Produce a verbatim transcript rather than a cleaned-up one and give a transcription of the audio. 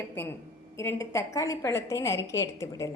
பின் இரண்டு தக்காளி பழத்தை நறுக்கி எடுத்து விடலாம்.